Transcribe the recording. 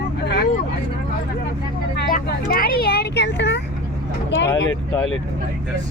Daddy, ఏడికి వెళ్తున్నా? Toilet, toilet.